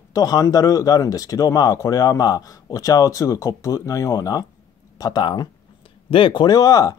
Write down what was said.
とハンドルがあるんですけど、まあこれはまあお茶を注ぐコップのようなパターン。で、これは